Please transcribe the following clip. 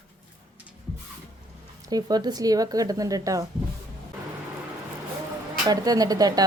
3/4 സ്ലീവൊക്കെ കിട്ടുന്നുണ്ട് കേട്ടോ. അടുത്ത് വന്നിട്ട് കേട്ടോ.